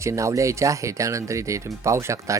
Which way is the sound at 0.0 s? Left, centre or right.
Right.